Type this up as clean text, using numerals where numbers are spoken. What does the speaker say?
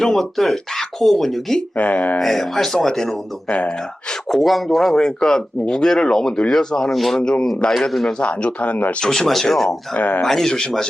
이런 것들 다 코어 근육이 활성화되는 운동입니다. 고강도나 그러니까 무게를 너무 늘려서 하는 거는 좀 나이가 들면서 안 좋다는 말씀 조심하셔야 됩니다. 많이 조심하셔야.